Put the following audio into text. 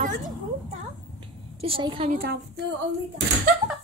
Just say, can you dab? No, only dab.